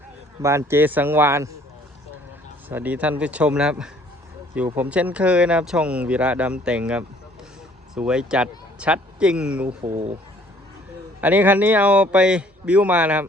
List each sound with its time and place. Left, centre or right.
0.4 s speech: centre
2.6 s speech: centre
9.8 s speech: right
11.2 s speech: centre